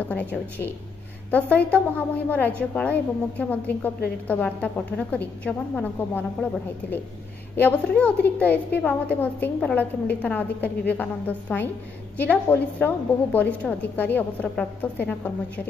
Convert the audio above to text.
କରାଯାଉଛି। ତତ୍ସହିତ ମହାମହିମ ରାଜ୍ୟପାଳ ଏବଂ ମୁଖ୍ୟମନ୍ତ୍ରୀଙ୍କ ପ୍ରେରିତ ବାର୍ତ୍ତା ପଠନ କରି ଯବାନମାନଙ୍କ ମନୋବଳ ବଢ଼ାଇଥିଲେ। ଏହି ଅବସରରେ ଅତିରିକ୍ତ ଏସ୍ପି ବାମଦେବ ସିଂ, ପାରଳାଖେମୁଣ୍ଡି ଥାନା ଅଧିକାରୀ ବିବେକାନନ୍ଦ ସ୍ୱାଇଁ, ଜିଲ୍ଲା ପୋଲିସର ବହୁ ବରିଷ୍ଠ ଅଧିକାରୀ, ଅବସରପ୍ରାପ୍ତ ସେନା କର୍ମଚାରୀ।